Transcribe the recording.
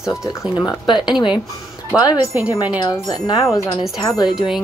Still have to clean them up. But anyway, while I was painting my nails, Nyle was on his tablet doing